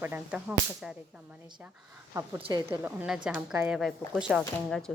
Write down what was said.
చెప్పడంతో ఒక్కసారిగా మనీషా అప్పుడు చేతిలో ఉన్న జామకాయ వైపుకు షాకింగ్గా.